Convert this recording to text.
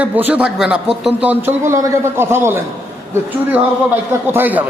বসে থাকবে না। প্রত্যন্ত অঞ্চল বলে অনেকে একটা কথা বলেন যে চুরি হওয়ার পর বাইকটা কোথায় যাবে।